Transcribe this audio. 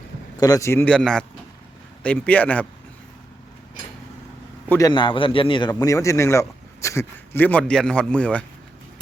กาฬสินธุ์เดือนหน้า เต็มเปี้ยนะครับ ผู้เดือนหน้าว่าซั่นเดือนนี้สำหรับมื้อนี้วันที่1แล้ว ลืมฮอดเดือนฮอดมื้อวะ